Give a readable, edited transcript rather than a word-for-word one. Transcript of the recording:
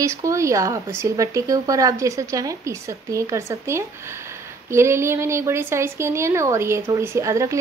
इसको, या आप सिलबट्टे के ऊपर आप जैसा चाहें पीस सकती हैं, कर सकती हैं। ये ले लिए मैंने एक बड़े साइज़ के अनियन और ये थोड़ी सी अदरक ले।